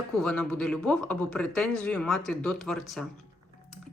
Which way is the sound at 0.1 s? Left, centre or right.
Centre.